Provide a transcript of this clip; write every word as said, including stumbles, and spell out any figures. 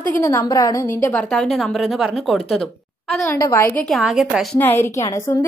കാർത്തികിന്റെ നമ്പറാണ് നിന്റെ ഭർത്താവിന്റെ നമ്പർ എന്ന് പറഞ്ഞ് കൊടുത്തതും. അത് കണ്ട് വൈഗയ്ക്ക് ആകെ പ്രശ്നമായിരിക്കുകയാണ്. സുന്ദരി.